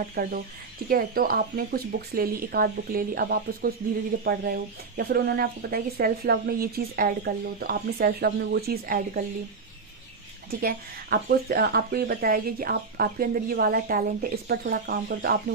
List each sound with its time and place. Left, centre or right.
0.1 s speech: right
10.6 s speech: right